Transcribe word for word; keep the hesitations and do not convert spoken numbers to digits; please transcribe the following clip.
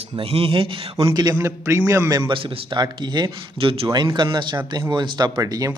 नहीं है, उनके लिए हमने premium membership start की है। जो ज्वाइन करना चाहते हैं वो इंस्टा पर डी एम।